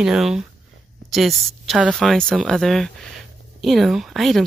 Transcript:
Just try to find some other items.